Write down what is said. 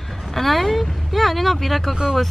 And I didn't know Vita Coco was